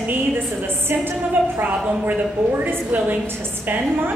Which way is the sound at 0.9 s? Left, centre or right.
Right.